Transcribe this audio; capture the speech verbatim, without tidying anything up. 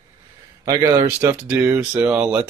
I got other stuff to do, so I'll let